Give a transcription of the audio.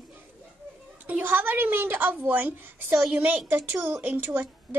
You have a remainder of 1, so you make the 2 into the